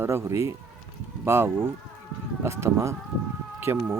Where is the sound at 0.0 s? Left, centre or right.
Right.